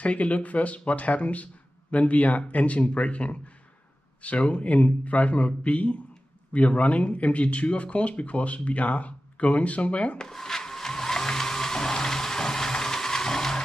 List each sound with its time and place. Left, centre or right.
0.0 s speech: left
10.2 s blender: centre